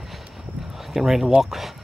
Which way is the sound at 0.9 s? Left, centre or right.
Centre.